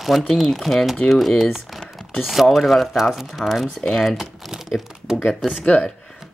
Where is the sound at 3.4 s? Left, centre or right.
Centre.